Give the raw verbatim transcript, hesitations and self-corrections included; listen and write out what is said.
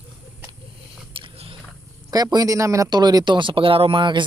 Kaya po hindi namin natuloy dito sa pag-araro mga.